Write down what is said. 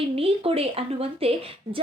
ನೀ ಕೊಡೆ ಅನ್ನುವಂತೆ.